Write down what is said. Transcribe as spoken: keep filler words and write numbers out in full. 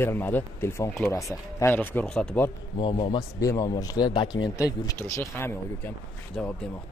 Berilmadi, telefon qilaverasiz. Tonirovka ruxsati bor, muammo emas, bemalol murojaat qilinglar. Dokumenti, yurish turishi hamma yo'g'iga ukam javob demoqda.